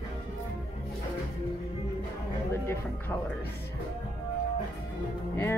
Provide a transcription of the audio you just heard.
All the different colors. And